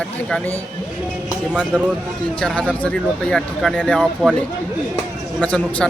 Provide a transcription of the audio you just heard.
ठिकाणी किमान दररोज 3-4 हजार जरी लोक या ठिकाणी आले, ऑफवाले, कुणाचं नुकसान.